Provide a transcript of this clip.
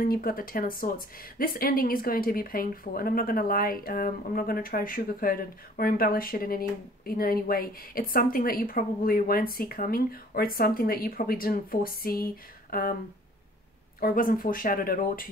Then you've got the Ten of Swords. This ending is going to be painful, and I'm not going to lie. I'm not going to try to sugarcoat it or embellish it in any way. It's something that you probably won't see coming, or it's something that you probably didn't foresee, or it wasn't foreshadowed at all to